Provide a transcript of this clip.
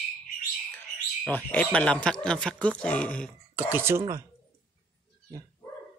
Rồi S35 phát cước thì cực kỳ sướng rồi.